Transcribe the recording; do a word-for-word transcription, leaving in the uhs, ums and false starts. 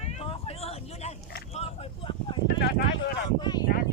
พอคอยเอิญอยู่นั่นพอคอยพวกคอย จากซ้ายมือน่ะ